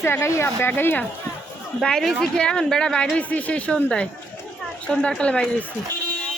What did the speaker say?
বেগাইয়া বেগাইয়া বাইরে হয়েছি কি এখন বেড়া বাইরে হয়েছি সেই সন্ধ্যায়, সন্ধ্যার কালে বাইরে হয়েছি।